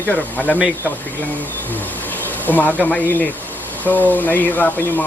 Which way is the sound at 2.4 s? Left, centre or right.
Left.